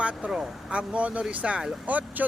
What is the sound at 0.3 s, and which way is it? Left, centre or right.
Speech, centre.